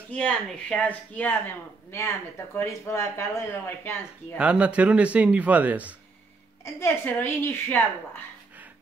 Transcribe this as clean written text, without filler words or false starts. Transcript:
Σκιάμαι, σιάν σκιάμαι, μεάμε, το κορίτσ' πολλά καλό είναι, άμα σιάν σκιάμαι. Αν να τερούν εσέν οι νυφάδες. Ντ' ξέρω, ινσάλλα.